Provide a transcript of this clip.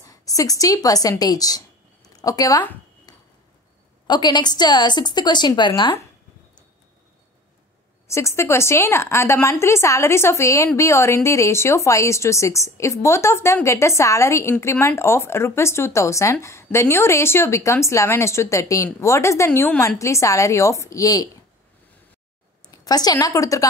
60%. ஓகேவா? Okay, next sixth question பாருங்க. Sixth question, the monthly salaries of A and B are in the ratio 5:6. If both of them get a salary increment of rupees 2000, the new ratio becomes 11:13. What is the new monthly salary of A? First என்ன கொடுத்துருக்காங்க?